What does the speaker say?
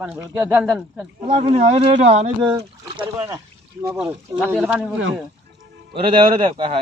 দেন দেন। লাগেনি, এই এটা এই যে না পারে। পানি পড়ছে। ওরে দে, ওরে দে।